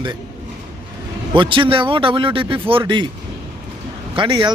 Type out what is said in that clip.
వచ్చిందేమో WDP 4D, కానీ.